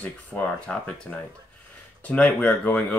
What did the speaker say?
For our topic tonight. Tonight we are going